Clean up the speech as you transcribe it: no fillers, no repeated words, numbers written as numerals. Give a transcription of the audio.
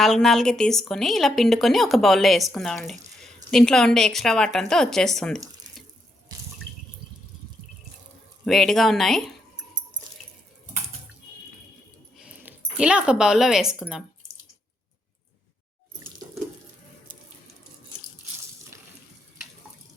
నాలుగు నాలుగే తీసుకొని ఇలా పిండుకొని ఒక బౌల్లో వేసుకుందామండి. దీంట్లో ఉండే ఎక్స్ట్రా వాటర్ అంతా వచ్చేస్తుంది. వేడిగా ఉన్నాయి. ఇలా ఒక బౌల్లో వేసుకుందాం.